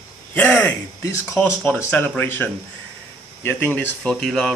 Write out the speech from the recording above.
Yay! This calls for the celebration. Getting this Flotilla